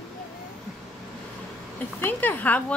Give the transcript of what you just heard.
I think I have one.